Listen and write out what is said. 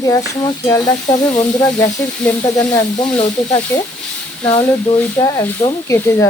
দেওয়ার সময় খেয়াল রাখতে হবে বন্ধুরা, গ্যাসের ফ্লেমটা যেন একদম লোতে থাকে, নাহলে দইটা একদম কেটে যাবে।